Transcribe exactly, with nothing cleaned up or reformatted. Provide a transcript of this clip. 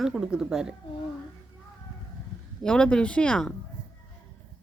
கொடுக்குது பாரு. எவ்வளோ பெரிய விஷயம்.